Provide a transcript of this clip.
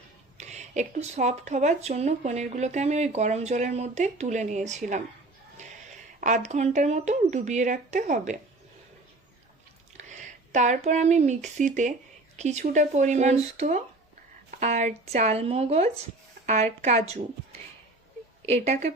একটু সফট হওয়ার জন্য পনিরগুলোকে আমি ওই গরম জলের মধ্যে তুলে নিয়েছিলাম। আধ ঘন্টার মতো ডুবিয়ে রাখতে হবে। তারপর আমি মিক্সিতে কিছুটা পরিমাণ পোস্ত আর চালমগজ আর কাজু এটাকে।